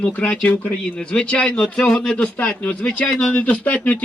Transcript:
Демократії України. Звичайно, цього недостатньо. Звичайно, недостатньо.